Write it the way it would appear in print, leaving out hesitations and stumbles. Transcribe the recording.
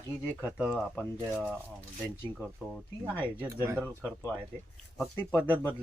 की जे खतं आपण जे ड्रेंचिंग करतो ती आहे, जे जनरल करतो आहे ते, फक्त ती पद्धत बदल.